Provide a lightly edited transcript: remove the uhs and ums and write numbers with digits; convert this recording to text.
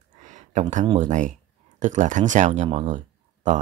Trong tháng 10 này, tức là tháng sau nha mọi người. Tòa.